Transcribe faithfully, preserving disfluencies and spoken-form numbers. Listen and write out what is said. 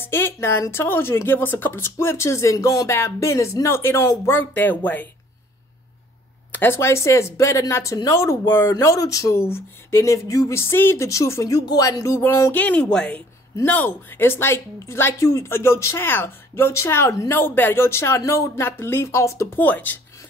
It. Now I told you and give us a couple of scriptures and go about business. No, it don't work that way. That's why it says better not to know the word, know the truth, than if you receive the truth and you go out and do wrong anyway. No, it's like, like you, your child, your child know better. Your child know not to leave off the porch.